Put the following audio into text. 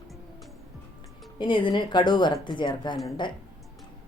ഇനി ഇതിന് കടുക് വറുത്ത് ചേർക്കാനുണ്ട്.